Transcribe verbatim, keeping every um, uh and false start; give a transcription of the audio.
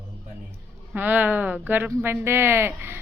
হ্যাঁ, গরম পানি দে।